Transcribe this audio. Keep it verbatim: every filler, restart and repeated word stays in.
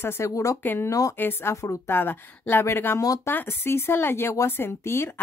Aseguro que no es afrutada. La bergamota sí se la llego a sentir.